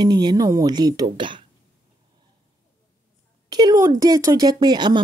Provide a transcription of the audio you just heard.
Ẹni yẹn náà wọn ò lè dọ̀gá. Kí ló dé tó jẹ́ pé a máa.